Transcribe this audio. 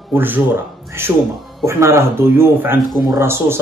والجوره، حشومه. وحنا راه ضيوف عندكم، والرسول.